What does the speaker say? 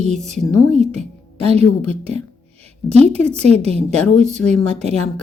Її цінуєте та любите. Діти в цей день дарують своїм матерям.